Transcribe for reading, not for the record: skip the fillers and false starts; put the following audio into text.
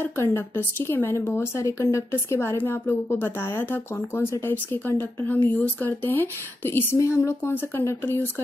Conductors, ठीक है। मैंने बहुत सारे कंडक्टर्स के बारे में आप लोगों को बताया था कौन कौन से टाइप्स के कंडक्टर हम यूज करते हैं। तो इसमें हम लोग कौन सा कंडक्टर यूज